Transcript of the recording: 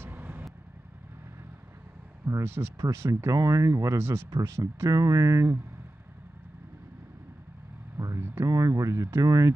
Where is this person going? What is this person doing? Where are you going? What are you doing?